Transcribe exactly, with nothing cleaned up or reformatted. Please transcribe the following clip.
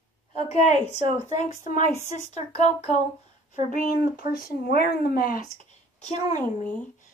Okay, so thanks to my sister Coco for being the person wearing the mask, killing me.